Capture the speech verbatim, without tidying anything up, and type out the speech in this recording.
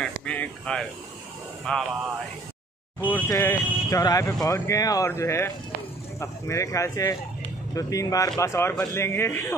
में घर, bye bye. पुर से चौराहे पे पहुंच गए हैं और जो है अब मेरे ख्याल से दो तीन बार बस और बदलेंगे।